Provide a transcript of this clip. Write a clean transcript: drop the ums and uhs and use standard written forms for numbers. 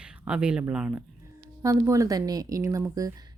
Available ആണ്. അതുപോലെ തന്നെ ഇനി നമുക്ക്